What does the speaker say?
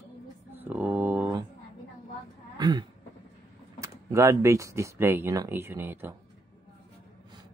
So, garbage display, yun ang issue nito.